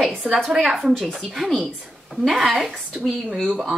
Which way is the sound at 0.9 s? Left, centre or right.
Centre.